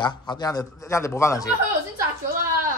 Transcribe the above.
啊！一陣你補翻兩次。佢頭先擲咗啦。